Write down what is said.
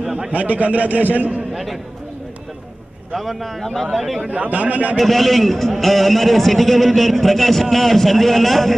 Hearty congratulation. Damanna bowling हमारे city cable में प्रकाश अन्ना और संजीव अन्ना।